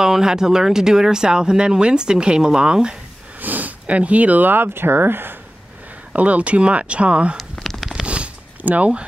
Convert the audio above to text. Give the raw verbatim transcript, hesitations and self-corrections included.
Had to learn to do it herself, and then Winston came along, and he loved her a little too much, huh? No?